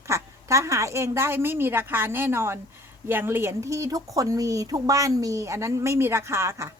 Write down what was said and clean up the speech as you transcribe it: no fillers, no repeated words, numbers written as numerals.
ค่ะ ถ้าหาเองได้ไม่มีราคาแน่นอน อย่างเหรียญที่ทุกคนมีทุกบ้านมี อันนั้นไม่มีราคาค่ะ